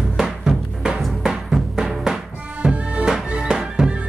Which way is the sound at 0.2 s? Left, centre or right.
Centre.